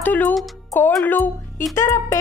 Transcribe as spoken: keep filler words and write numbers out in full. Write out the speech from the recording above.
కోళ్ళు, ఇతర.